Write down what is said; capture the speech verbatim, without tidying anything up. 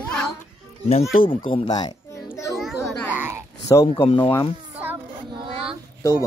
និងទូលបង្គំដែរ សូមកុំនាំទូ